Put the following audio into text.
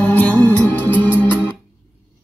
Nhớ thương.